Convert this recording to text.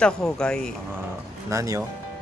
た方がいい。あー、何を？